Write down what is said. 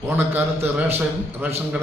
ഓണക്കാലത്ത് റേഷൻ കട.